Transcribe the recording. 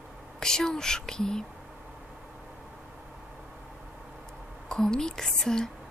Książki, komiksy.